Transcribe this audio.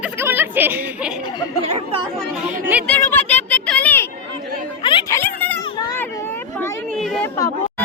কেমন লাগছে? নৃত্যরূপা দেব দেখতে পেলি? আরে ঠেলিস না। না রে, পাইনি রে, পাবো।